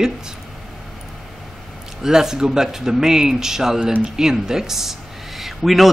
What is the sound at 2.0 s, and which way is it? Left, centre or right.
Speech, centre.